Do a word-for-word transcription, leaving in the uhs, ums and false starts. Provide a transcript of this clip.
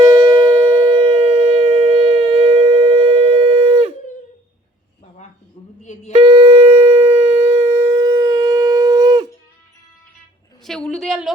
বাবা, গুরু দিয়ে দিয়ে। সে উলু দেওয়ার লোক।